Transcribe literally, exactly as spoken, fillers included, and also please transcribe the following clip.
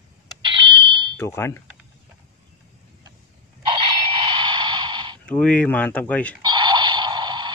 Tuh kan. Wih, mantap guys.